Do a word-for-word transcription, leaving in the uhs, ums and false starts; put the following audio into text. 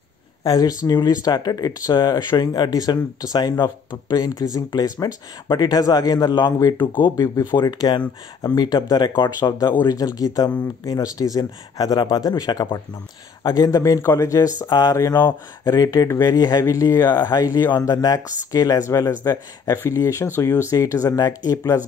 As it's newly started, it's uh, showing a decent sign of increasing placements, but it has again a long way to go be before it can meet up the records of the original Gitam universities in Hyderabad and Visakhapatnam. Again, the main colleges are, you know, rated very heavily, uh, highly on the N A C scale as well as the affiliation. So you say it is a N A C A plus.